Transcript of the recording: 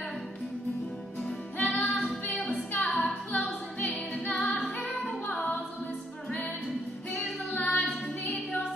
And I feel the sky closing in, and I hear the walls whispering. Here's the lines beneath your.